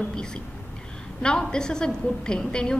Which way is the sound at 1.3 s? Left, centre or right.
Centre.